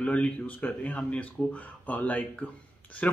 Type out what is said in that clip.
Regularly use कर रहे हैं। हमने इसको लाइक सिर्फ।